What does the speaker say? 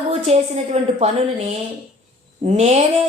చేసినటువంటి పనులని నేనే.